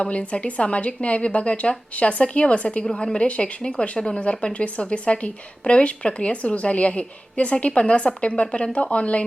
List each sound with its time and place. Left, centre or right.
0.0 s speech: left